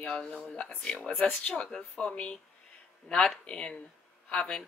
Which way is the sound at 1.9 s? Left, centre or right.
Left.